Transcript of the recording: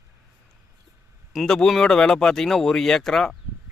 இந்த பூமியோட விலை பார்த்தீங்கன்னா ஒரு ஏக்கரா.